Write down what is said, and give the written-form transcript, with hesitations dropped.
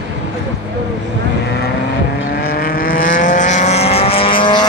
(no speech)